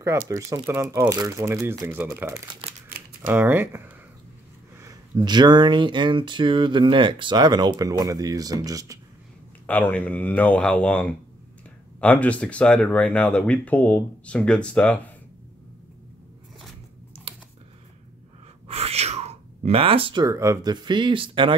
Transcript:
Crap, there's something on... Oh, there's one of these things on the pack. All right. Journey into the Nyx. I haven't opened one of these in just... I don't even know how long. I'm just excited right now that we pulled some good stuff. Master of the Feast. And I